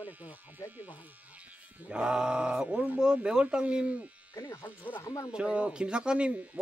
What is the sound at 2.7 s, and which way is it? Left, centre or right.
Speech, right.